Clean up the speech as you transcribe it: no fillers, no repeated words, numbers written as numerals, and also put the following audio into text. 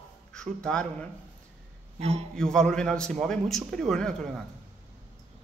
Chutaram, né? E o valor venal desse imóvel é muito superior, né, doutora Renata?